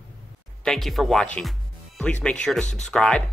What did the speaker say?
Thank you for watching. Please make sure to subscribe.